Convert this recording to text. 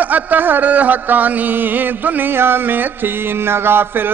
اطهر حقاني دنيا ۾ ٿي نه غافل.